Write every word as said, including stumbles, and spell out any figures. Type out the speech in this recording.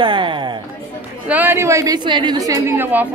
So anyway, basically I do the same thing that Waffle.